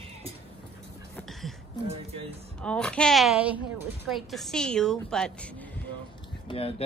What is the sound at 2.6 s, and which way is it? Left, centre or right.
Dog, centre.